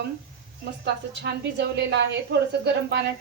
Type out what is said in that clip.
मस्त असं छान भिजवलेलं आहे. थोडंसं गरम पाण्यात.